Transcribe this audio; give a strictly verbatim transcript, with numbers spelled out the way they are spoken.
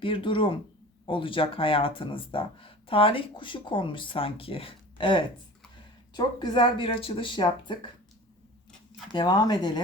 Bir durum olacak hayatınızda. Talih kuşu konmuş sanki. Evet. Çok güzel bir açılış yaptık. Devam edelim.